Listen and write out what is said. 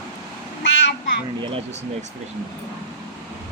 చూడండి ఎలా చూస్తుందో ఎక్స్ప్రెషన్.